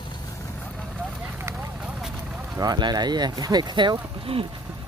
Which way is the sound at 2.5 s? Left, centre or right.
Right.